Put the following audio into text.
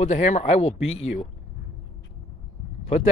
With the hammer, I will beat you. Put